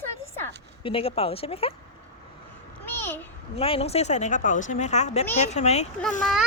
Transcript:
โทรศัพท์ อยู่ในกระเป๋าใช่ไหมคะ มี ไม่น้องเซใส่ในกระเป๋าใช่ไหมคะ backpack ใช่ไหม มาม่า.